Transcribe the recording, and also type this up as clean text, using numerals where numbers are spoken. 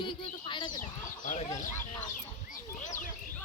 তো পায়রা কেটে। পায়রা।